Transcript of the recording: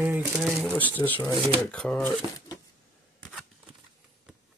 Anything? What's this right here? Card.